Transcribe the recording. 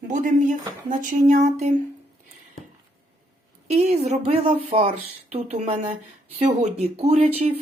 Будемо їх начиняти. І зробила фарш. Тут у мене сьогодні курячий.